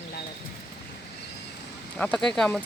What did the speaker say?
लागत. आता काही कामच.